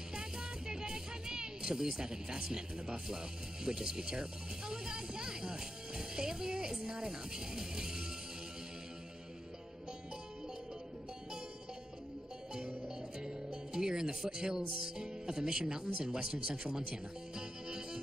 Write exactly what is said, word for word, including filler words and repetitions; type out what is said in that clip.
Back off, they're gonna come in. To lose that investment in the buffalo would just be terrible. Oh my God, Jack! Uh. Failure is not an option. We are in the foothills of the Mission Mountains in western central Montana.